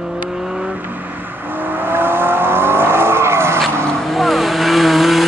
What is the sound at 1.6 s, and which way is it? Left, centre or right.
Vehicle, right.